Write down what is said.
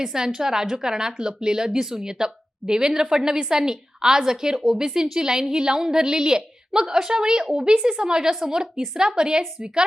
फडणवीसांच्या राजकारणात लपलेलं दिसून येतं. देवेंद्र फडणवीसांनी आज अखेर ओबीसींची लाईन ही लावून धरलेली आहे. मग अशा वेळी ओबीसी समाजासमोर तिसरा पर्याय स्वीकार.